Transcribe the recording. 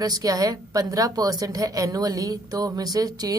क्या है 15% है एनुअली, तो हमें से चेंज।